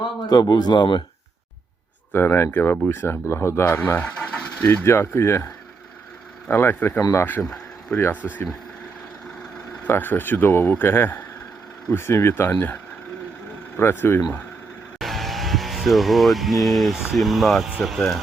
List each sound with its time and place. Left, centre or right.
0.3 s speech: left
2.1 s speech: left
4.0 s vehicle: centre
4.6 s speech: left
6.5 s speech: left
7.9 s speech: left
9.8 s speech: left
13.7 s speech: left
14.9 s speech: centre